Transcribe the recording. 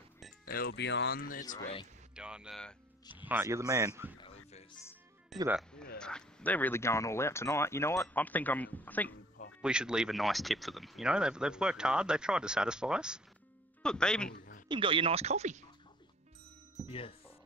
It'll be on its way. Donna. Alright, you're the man. Elvis. Look at that. Yeah. They're really going all out tonight. You know what? I think we should leave a nice tip for them. You know, they've worked hard. They've tried to satisfy us. Look, they even got you a nice coffee. Yes.